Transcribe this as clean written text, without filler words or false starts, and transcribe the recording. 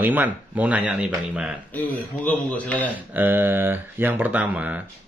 Iman, mau nanya nih Bang Iman. Iya, monggo monggo silakan. Yang pertama,